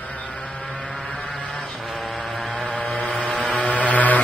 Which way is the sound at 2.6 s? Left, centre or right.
Centre.